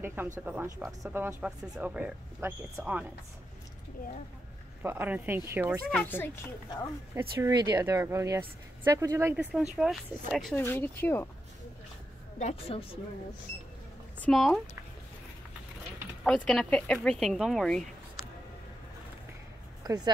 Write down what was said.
They come to the lunchbox. So the lunchbox is over, like it's on it. Yeah. But I don't think yours comes. This is actually cute though. It's really adorable, yes. Zach, would you like this lunchbox? It's actually really cute. That's so small. Small? Oh, it's gonna fit everything, don't worry. Because